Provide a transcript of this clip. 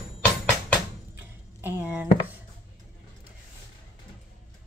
And